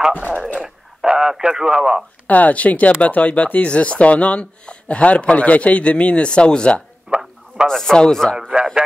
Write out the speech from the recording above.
کەش و هەوا. چونکە بە تایبەتی زستانان هەر پەلکەکەی دمین سەوزە. سەوزە.